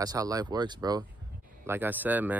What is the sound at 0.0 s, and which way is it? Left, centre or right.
Speech, centre.